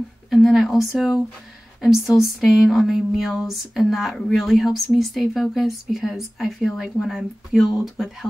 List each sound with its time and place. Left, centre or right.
0.3 s speech: centre